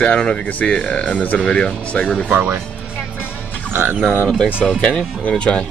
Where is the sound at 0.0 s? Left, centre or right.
Left.